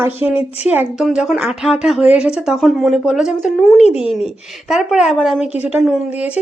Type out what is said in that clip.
মাখিয়ে নিচ্ছি। একদম যখন আঠা আঠা হয়ে এসেছে তখন মনে পড়লো যে আমি তো নুনই দিইনি। তারপরে আবার আমি কিছুটা নুন দিয়েছি।